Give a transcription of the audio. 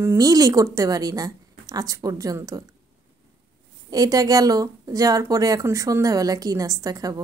মিলই করতে পারি না আজ পর্যন্ত। এটা গেল, যাওয়ার পরে এখন সন্ধ্যাবেলা কি নাস্তা খাবো।